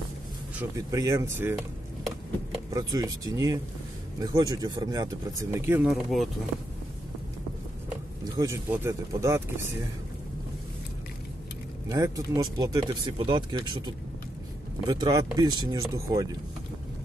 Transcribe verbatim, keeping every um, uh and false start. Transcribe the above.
Що підприємці працюють в тіні, не хочуть оформляти працівників на роботу, не хочуть платити податки всі. А як тут можеш платити всі податки, якщо тут витрат більше, ніж доходів?